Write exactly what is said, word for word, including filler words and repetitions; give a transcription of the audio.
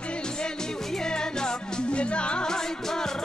الليل ويانا العيطر.